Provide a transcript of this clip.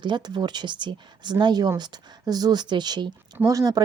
Для творчості, знайомств, зустрічей. Можна.